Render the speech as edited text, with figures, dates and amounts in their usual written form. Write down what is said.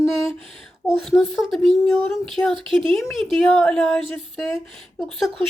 Of nasıldı bilmiyorum ki ya. Kediye miydi ya alerjisi? Yoksa kuş.